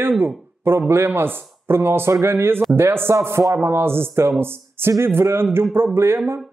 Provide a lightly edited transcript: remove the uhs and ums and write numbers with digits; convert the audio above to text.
Problemas para o nosso organismo. Dessa forma, nós estamos se livrando de um problema.